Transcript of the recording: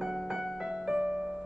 (no speech)